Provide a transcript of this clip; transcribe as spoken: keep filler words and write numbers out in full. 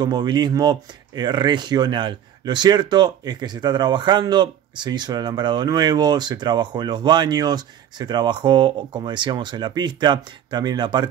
Automovilismo eh, regional. Lo cierto es que se está trabajando, se hizo el alambrado nuevo, se trabajó en los baños, se trabajó, como decíamos, en la pista, también en la parte